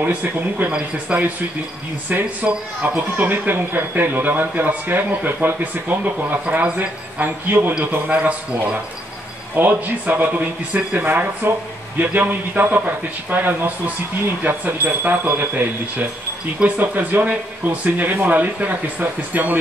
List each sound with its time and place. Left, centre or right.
0.0 s speech: right
0.7 s speech: centre
2.0 s speech: right
7.2 s speech: right
8.1 s speech: centre
9.6 s speech: right
16.5 s speech: right